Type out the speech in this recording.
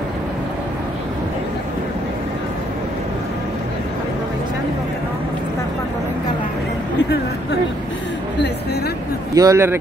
Aprovechando que no vamos a estar cuando venga la espera. Yo le